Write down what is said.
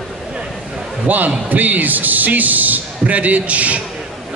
1. Please cease Bredage.